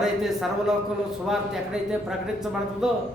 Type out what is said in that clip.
అయితే సర్వలోకంలో సువార్త ఎక్కడైతే ప్రకటించబడుతుందో.